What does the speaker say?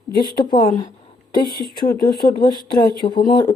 Дід Степан 1923 помер у.